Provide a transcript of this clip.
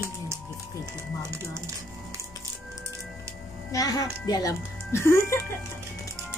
Gift kay Ma'am John. Di alam.